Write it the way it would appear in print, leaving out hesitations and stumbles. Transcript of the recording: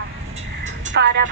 Pada.